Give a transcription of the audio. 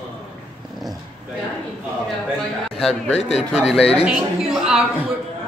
Yeah. Happy birthday, pretty lady. Thank you.